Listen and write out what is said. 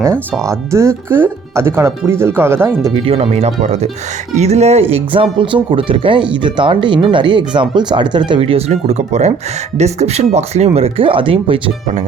So அதுக்கான புரிதலுக்காக தான் இந்த வீடியோ நான் மெயினாக போடுறது. இதில் எக்ஸாம்பிள்ஸும் கொடுத்துருக்கேன். இதை தாண்டி இன்னும் நிறைய எக்ஸாம்பிள்ஸ் அடுத்தடுத்த வீடியோஸ்லையும் கொடுக்க போகிறேன். டிஸ்கிரிப்ஷன் பாக்ஸ்லேயும் இருக்குது, அதையும் போய் செக் பண்ணுங்கள்.